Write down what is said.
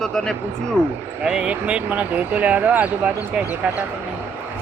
તો તને પૂછ્યું. અરે એક મિનિટ, મને જોઈ તો લેવા દો, આજુબાજુ ક્યાંય દેખાતા તો નહીં.